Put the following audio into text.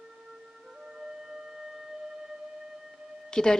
기다리.